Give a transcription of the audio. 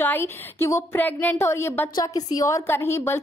कि वो प्रेग्नेंट और ये बच्चा किसी और का नहीं बल्कि।